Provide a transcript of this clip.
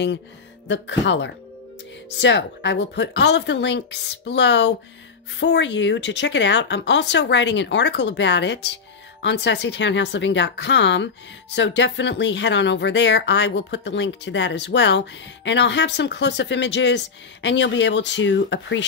The color. So I will put all of the links below for you to check it out. I'm also writing an article about it on sassytownhouseliving.com. So definitely head on over there. I will put the link to that as well. And I'll have some close-up images and you'll be able to appreciate